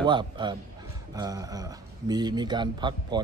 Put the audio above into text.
ว่า มีการพักผ่อน